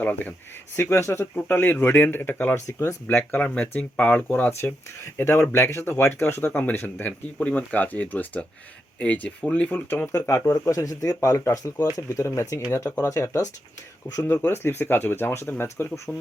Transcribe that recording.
Colour দেখেন, সিকোয়েন্সটা হচ্ছে totally radiant একটা colour sequence, black colour matching pearl করা আছে। এটা আবার ব্ল্যাকের সাথে হোয়াইট কালার সুতার কম্বিনেশন। দেখেন কি পরিমাণ কাজ এই ড্রেসটা। এই যে ফুললি ফুল চমৎকার কাটওয়ার্ক করা আছে, নিচের দিকে পার্লের টার্সেল করা আছে, ভিতরে ম্যাচিং ইনারটা করা আছে অ্যাটাচড, খুব সুন্দর করে স্লিভসে কাজ হবে, জামার সাথে ম্যাচ করে খুব সুন্দর।